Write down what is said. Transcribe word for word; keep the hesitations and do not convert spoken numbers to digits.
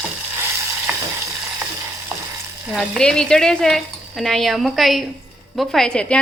આ ગ્રેવી ચડે છે અને અહીંયા મકાઈ બફાય છે ત્યાં.